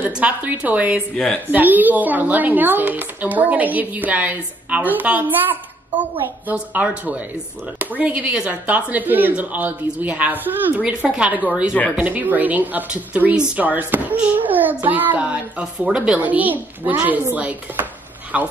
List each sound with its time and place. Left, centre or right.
0.1 s speech: centre
1.1 s speech: centre
1.5 s a woman's voice: right
16.2 s a woman's voice: right